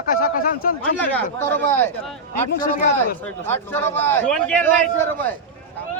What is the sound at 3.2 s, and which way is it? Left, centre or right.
A man's voice, centre.